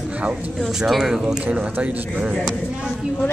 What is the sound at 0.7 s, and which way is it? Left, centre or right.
Speech, centre.